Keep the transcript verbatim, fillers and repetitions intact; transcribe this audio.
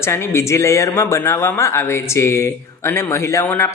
લચ્છાની બીજી લેયરમાં બનાવવામાં આવે છે અને મહિલાઓના.